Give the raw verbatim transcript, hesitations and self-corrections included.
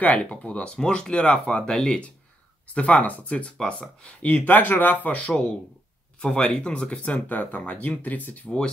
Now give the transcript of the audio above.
По поводу, а сможет ли Рафа одолеть Стефаноса Циципаса. И также Рафа шел фаворитом за коэффициента там один тридцать восемь.